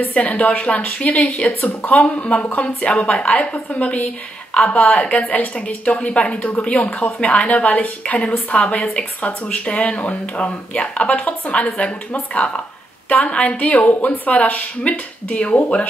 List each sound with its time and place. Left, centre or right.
0.1 s a woman's voice: left
5.9 s a woman's voice: centre